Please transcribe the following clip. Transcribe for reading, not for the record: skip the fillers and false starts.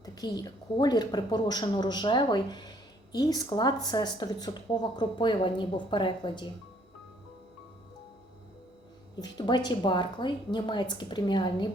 Такий колір припорошено рожевий, і склад — це 100% кропива, ніби в перекладі. Від Betty Barclay німецький преміальний.